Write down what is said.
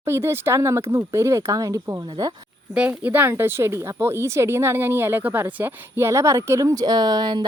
അപ്പോൾ ഇത് വെച്ചിട്ടാണ് നമുക്കിന്ന് ഉപ്പേരി വെക്കാൻ വേണ്ടി പോകുന്നത്. ദേ ഇതാണ് കേട്ടോ ചെടി. അപ്പോൾ ഈ ചെടിയിൽ നിന്നാണ് ഞാൻ ഈ ഇലയൊക്കെ പറിച്ചത്. ഈ ഇല പറിക്കലും എന്താ.